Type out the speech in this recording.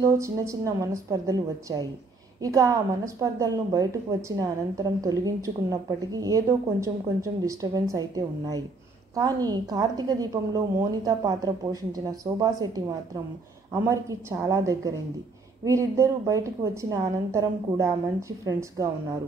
చిన్న చిన్న మనస్పర్ధలు వచ్చాయి. ఇక ఆ మనస్పర్ధలను బయటకు వచ్చిన అనంతరం తొలగించుకున్నప్పటికీ ఏదో కొంచెం కొంచెం డిస్టర్బెన్స్ అయితే ఉన్నాయి. కానీ కార్తీక దీపంలో మోనిత పాత్ర పోషించిన శోభా శెట్టి మాత్రం అమర్కి చాలా దగ్గరైంది. వీరిద్దరూ బయటకు వచ్చిన అనంతరం కూడా మంచి ఫ్రెండ్స్గా ఉన్నారు.